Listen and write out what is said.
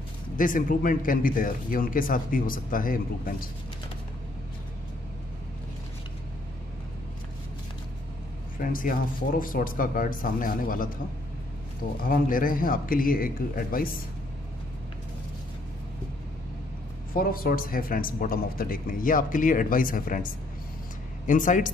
This improvement can be there, ये उनके साथ भी हो सकता है इम्प्रूवमेंट। फ्रेंड्स, यहाँ four of swords का कार्ड सामने आने वाला था, तो अब हम ले रहे हैं आपके लिए एक advice. Four of swords है friends bottom of the deck में, ये आपके लिए एडवाइस है फ्रेंड्स। इनसाइट्स।